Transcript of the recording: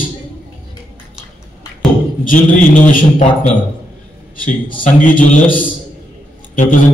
Jewelry Innovation Partner, Shri Sanghi Jewelers, represented.